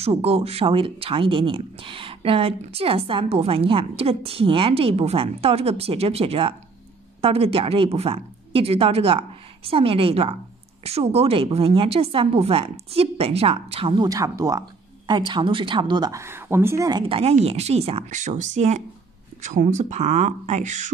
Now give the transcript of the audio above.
竖钩稍微长一点点。这三部分，你看这个田这一部分到这个撇折撇折，到这个点儿这一部分，一直到这个下面这一段竖钩这一部分，你看这三部分基本上长度差不多，哎，长度是差不多的。我们现在来给大家演示一下。首先，虫字旁，哎，竖。